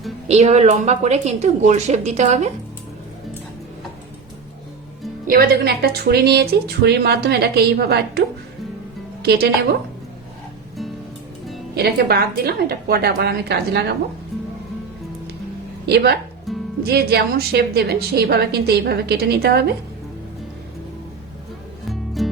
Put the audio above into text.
এইভাবে লম্বা করে কিন্তু গোল শেপ দিতে হবে। এবার দেখুন একটা ছুরি নিয়েছি, ছুরির মাধ্যমে এটাকে এইভাবে একটু কেটে নেব। এটাকে বাদ দিলাম, এটা পরে আবার আমি কাজে লাগাবো। এবার যে যেমন শেপ দেবেন সেইভাবে কিন্তু এইভাবে কেটে নিতে হবে।